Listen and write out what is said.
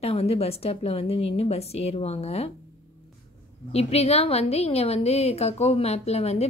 வந்து பஸ் ஸ்டாப்பில் வந்து நின்று பஸ் ஏறுவாங்க. இப்படி தான் வந்து இங்கே வந்து கக்கோ மேப்பில் வந்து.